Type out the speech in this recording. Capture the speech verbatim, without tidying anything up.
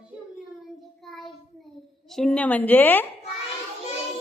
शून्य म्हणजे काहीच नाही. शून्य म्हणजे?